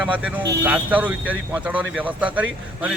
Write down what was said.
માટેનું ઘાસચારો ઇત્યાદિ પહોંચાડવાની વ્યવસ્થા કરી અને.